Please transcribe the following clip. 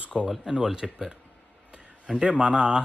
చూసుకోవాలి అని వాళ్ళు చెప్పారు. అంటే మన